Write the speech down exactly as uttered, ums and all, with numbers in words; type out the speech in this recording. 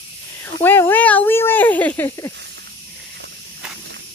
Where, where are we, where?